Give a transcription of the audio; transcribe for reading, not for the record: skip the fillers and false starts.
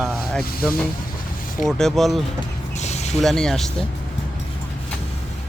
একদমই পোর্টেবল চুলা নিয়ে আসছে।